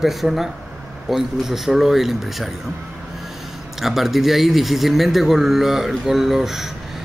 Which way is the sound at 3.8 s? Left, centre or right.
Centre.